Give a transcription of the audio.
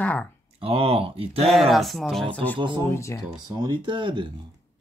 O, i teraz może coś pójdzie. To są litery. No.